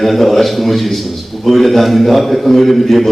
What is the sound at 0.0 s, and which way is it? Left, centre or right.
A man's voice, centre.